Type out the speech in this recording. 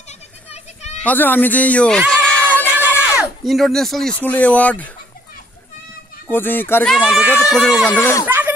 आज हामी चाहिँ यो इन्टरनेसनल स्कुल एवार्डको चाहिँ कार्यक्रम अन्तर्गत, प्रोजेक्ट अन्तर्गत।